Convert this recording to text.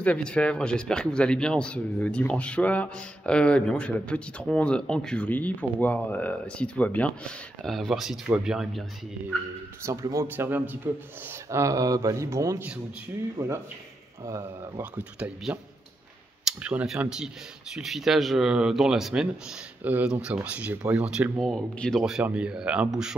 David Fèvre, j'espère que vous allez bien ce dimanche soir. Eh bien moi je fais la petite ronde en cuverie pour voir si tout va bien. Voir si tout va bien, et bien c'est tout simplement observer un petit peu les bondes qui sont au-dessus, voilà, voir que tout aille bien. Puisqu'on a fait un petit sulfitage dans la semaine, donc savoir si j'ai pas éventuellement oublié de refermer un bouchon.